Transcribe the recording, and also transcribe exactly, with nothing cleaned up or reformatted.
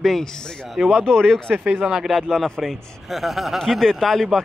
Obrigado. Eu adorei o que você fez lá na grade lá na frente. Que detalhe bacana.